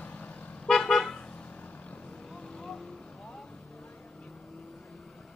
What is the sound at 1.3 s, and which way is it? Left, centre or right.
Vehicle, left.